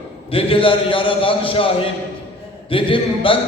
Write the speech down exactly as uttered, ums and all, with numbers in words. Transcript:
Dediler Yaradan şahit. Dedim ben.